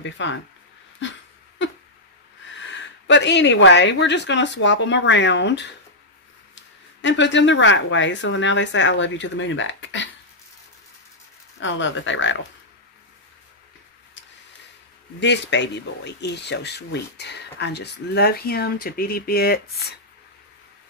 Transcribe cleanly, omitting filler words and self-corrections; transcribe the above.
Be fine. But anyway, we're just going to swap them around and put them the right way. So now they say, I love you to the moon and back. I love that they rattle. This baby boy is so sweet. I just love him to bitty bits.